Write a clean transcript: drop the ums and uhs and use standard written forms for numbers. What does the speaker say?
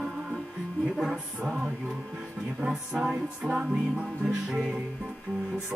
Не бросают, не бросают слоны малышей.